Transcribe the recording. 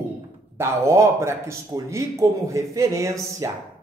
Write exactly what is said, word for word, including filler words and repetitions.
Da obra que escolhi como referência.